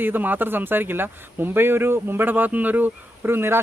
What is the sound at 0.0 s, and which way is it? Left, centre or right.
A man's voice, right.